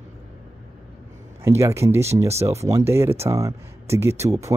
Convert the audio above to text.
And you got to condition yourself one day at a time to get to a point.